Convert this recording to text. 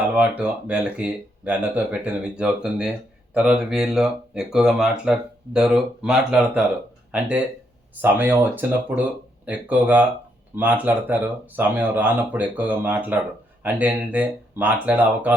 అలవాటు వీళ్ళకి వెన్నతో పెట్టిన విద్య అవుతుంది. తర్వాత వీళ్ళు ఎక్కువగా మాట్లాడతారు. అంటే సమయం వచ్చినప్పుడు ఎక్కువగా మాట్లాడతారు, సమయం రానప్పుడు ఎక్కువగా మాట్లాడరు. అంటే ఏంటంటే మాట్లాడే అవకాశం.